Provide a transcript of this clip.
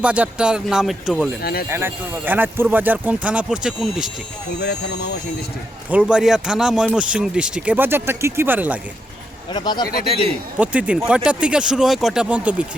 বাজারটার নাম একটু বলেন। এনায়েতপুর বাজার কোন থানা পড়ছে, কোন ডিস্ট্রিক্ট? ফুলবাড়িয়া থানা, ময়মনসিংহ ডিস্ট্রিক্ট। ফুলবাড়িয়া থানা, ময়মনসিংহ ডিস্ট্রিক্ট। এ বাজারটা কি কি বারে লাগে? এটা বাজার প্রতিদিন। প্রতিদিন কয়টার থেকে শুরু হয়, কয়টা পর্যন্ত বিক্রি?